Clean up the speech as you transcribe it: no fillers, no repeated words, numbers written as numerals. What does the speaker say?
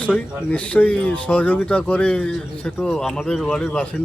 নিশ্চয়ই সহযোগিতা করে, সে তো আমাদের ওয়ার্ডের বাসিন্দা।